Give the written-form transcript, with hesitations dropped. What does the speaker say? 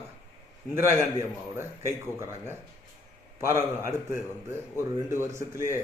இந்திரா காந்தி அம்மாவோட கை கோக்குறாங்க. அடுத்து வந்து ஒரு 2 வருஷத்துலேயே.